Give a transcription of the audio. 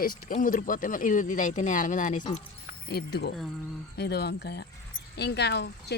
ముదిరిపోతే మళ్ళీ ఇదైతే నేల మీద ఆనేసింది. ఇదిగో ఇది వంకాయ. ఇంకా.